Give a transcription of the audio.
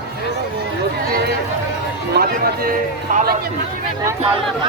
নদীতে মাঝে মাঝে খাল আছে, সেই খালগুলো।